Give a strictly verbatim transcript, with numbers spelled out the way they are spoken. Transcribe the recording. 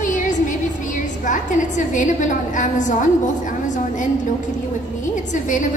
Years, maybe three years back, and it's available on Amazon, both Amazon and locally with me. It's available.